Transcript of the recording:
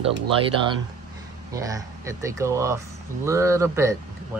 The light on, yeah, it they go off a little bit.